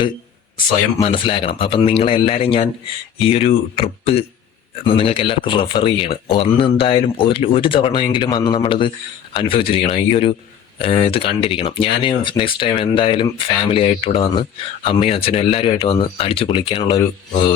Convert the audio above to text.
സ്വയം മനസ്സിലാക്കണം. അപ്പം നിങ്ങളെല്ലാവരും ഞാൻ ഈ ഒരു ട്രിപ്പ് നിങ്ങൾക്ക് എല്ലാവർക്കും റെഫർ ചെയ്യണം. വന്ന് എന്തായാലും ഒരു തവണയെങ്കിലും വന്ന് നമ്മളിത് അനുഭവിച്ചിരിക്കണം. ഈ ഒരു ഇത് കണ്ടിരിക്കണം. ഞാൻ നെക്സ്റ്റ് ടൈം എന്തായാലും ഫാമിലി ആയിട്ടിവിടെ വന്ന് അമ്മയും അച്ഛനും എല്ലാവരുമായിട്ട് വന്ന് അടിച്ചു പൊളിക്കാനുള്ളൊരു.